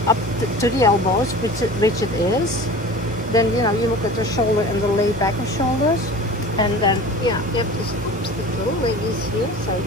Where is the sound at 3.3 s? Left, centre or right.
Centre.